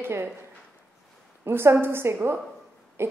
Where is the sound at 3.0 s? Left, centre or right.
Right.